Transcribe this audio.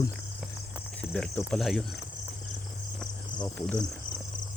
Si Berto pala yun. Nakaupo doon.